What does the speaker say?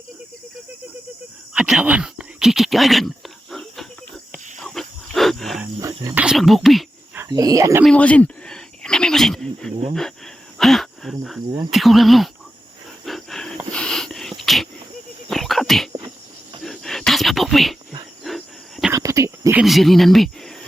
Adlawan. Kikik agad. Taas magbukbi. Iyan namin mo kasin. Iyan namin mo sin. Guwang. Ha? Puro magguwang. Di ko lang lo. Ki. Kate. Taas magbukbi. Nakaputi. Di ka ni Sirinan, bi.